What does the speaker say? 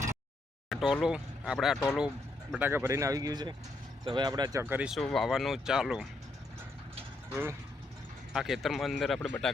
ટોલું, આપણે આ ટોલું બટાકા ભરીને આવી ગયું છે. તો હવે આપણે કરીશું વાવવાનું ચાલુ. આ ખેતરમાં અંદર આપણે બટાકા.